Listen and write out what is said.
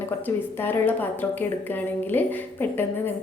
കുറച്ച് വിസ്താരമുള്ള പാത്രമൊക്കെ എടുക്കുകയാണെങ്കിൽ പെട്ടെന്ന് നിങ്ങൾക്ക്.